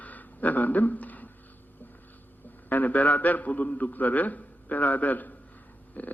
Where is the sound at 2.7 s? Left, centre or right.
Left.